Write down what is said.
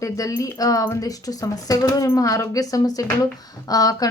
ಇದ್ದಲ್ಲಿ ಒಂದಿಷ್ಟು ಸಮಸ್ಯೆಗಳು, ನಿಮ್ಮ ಆರೋಗ್ಯ ಸಮಸ್ಯೆಗಳು.